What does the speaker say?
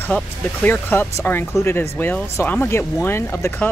Cups, the clear cups are included as well. So I'm gonna get one of the cups.